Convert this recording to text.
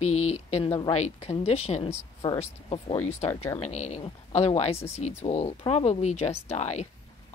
be in the right conditions first before you start germinating. Otherwise, the seeds will probably just die.